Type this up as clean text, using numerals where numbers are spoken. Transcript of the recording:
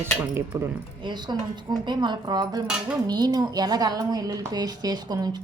వేసుకోండి. ఎప్పుడు వేసుకొని ఉంచుకుంటే మళ్ళీ ప్రాబ్లం లేదు. నేను ఎలాగ అల్లం వెల్లుల్లి పేస్ట్ చేసుకొని.